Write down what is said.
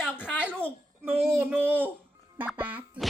หยาบคายลูก no no ป๊าป๊า